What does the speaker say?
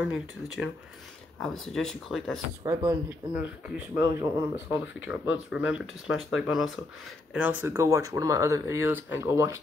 New to the channel, I would suggest you click that subscribe button, hit the notification bell if you don't want to miss all the future uploads. Remember to smash the like button also, and also go watch one of my other videos and go watch.